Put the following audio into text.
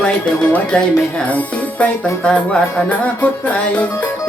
กลแต่หัวใจไม่ห่าง คิดไปต่างๆ วาดอนาคตไกล